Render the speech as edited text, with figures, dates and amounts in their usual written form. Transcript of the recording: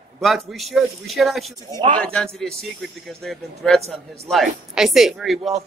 But we should actually keep his identity a secret because there have been threats on his life. I see. He's a very wealthy.